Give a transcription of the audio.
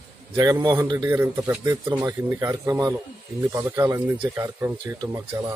జగన్మోహన్ రెడ్డి గారు ఇంత పెద్ద ఎత్తున మాకు ఇన్ని కార్యక్రమాలు, ఇన్ని పథకాలు అందించే కార్యక్రమం చేయటం మాకు చాలా.